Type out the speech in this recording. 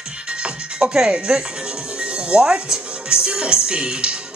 Okay, what? Super speed.